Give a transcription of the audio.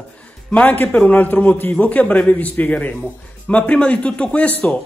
Ma anche per un altro motivo che a breve vi spiegheremo. Ma prima di tutto questo,